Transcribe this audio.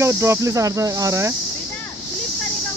ड्रॉपलेस आ रहा है।